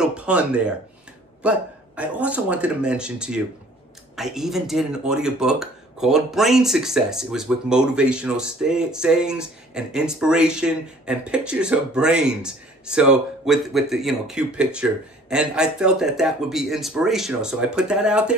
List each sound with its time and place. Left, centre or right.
0.0 s speech: centre